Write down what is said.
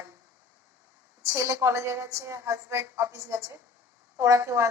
ছেলে কলেজে গেছে, হাজব্যান্ড অফিস গেছে, তো ওরা কেউ।